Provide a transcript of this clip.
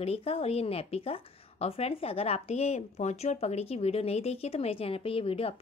पगड़ी का और ये नैपी का। और फ्रेंड्स, अगर आपने ये पोंचू और पगड़ी की वीडियो नहीं देखी है तो मेरे चैनल पर ये वीडियो।